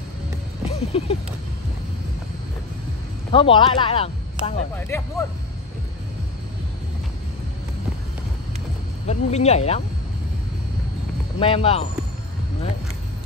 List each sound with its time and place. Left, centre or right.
0.7 s music: centre
3.3 s speech: centre
4.7 s speech: centre
9.0 s speech: centre
11.3 s speech: centre